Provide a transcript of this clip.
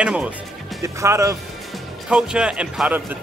Animals, they're part of culture and part of the